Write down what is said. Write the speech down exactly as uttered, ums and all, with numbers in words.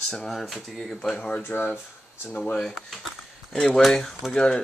seven hundred fifty gigabyte hard drive. It's in the way. Anyway, we got it.